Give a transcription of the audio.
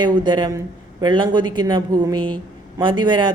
ഉദരം, വെള്ളം കൊതിക്കുന്ന ഭൂമി, മതിവരാത്ത.